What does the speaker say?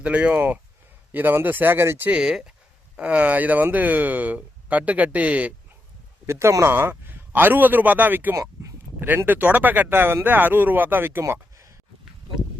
இதுலேயும் இதை வந்து சேகரித்து இதை வந்து கட்டு கட்டி விற்றோம்னா 60 ரூபா தான் விற்குமா. ரெண்டு தொடப்பக்கட்டை வந்து 60 ரூபா தான் விற்குமா.